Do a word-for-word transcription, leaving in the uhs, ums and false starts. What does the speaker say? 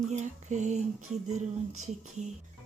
М'якенькі дерунчики.